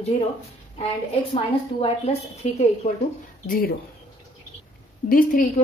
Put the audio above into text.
0 and x minus 2y plus 3k equal to 0. These three.